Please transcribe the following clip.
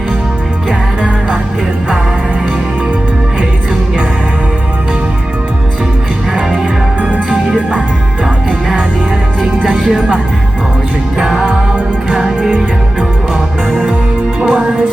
แกน่ารักเกินไป ให้ทำไง ที่ขนาดนี้รู้ทีได้ปะยอดขนาดนี้จริงจังเชื่อปะมองจากดาวอังคารก็ยังดูออกเลยว่า